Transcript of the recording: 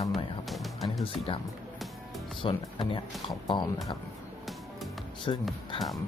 ำหน่อยครับผม อันนี้คือสีดำ ส่วนอันเนี้ยของปลอมนะครับ ซึ่งถาม